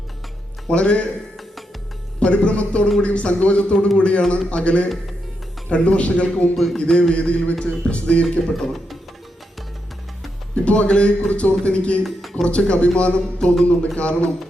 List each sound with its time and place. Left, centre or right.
0.7 s speech: left
2.1 s speech: left
8.2 s speech: centre
10.5 s speech: left